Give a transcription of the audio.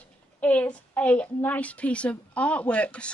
Is a nice piece of artwork.